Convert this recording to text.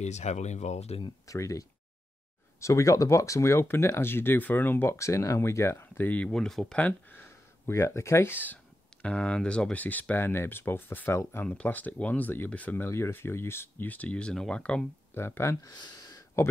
is heavily involved in 3D. So we got the box and we opened it, as you do for an unboxing, and we get the wonderful pen, we get the case, and there's obviously spare nibs, both the felt and the plastic ones that you'll be familiar if you're used to using a Wacom pen.